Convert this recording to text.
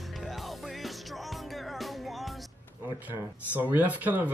I'll be stronger once. Okay, so we have kind of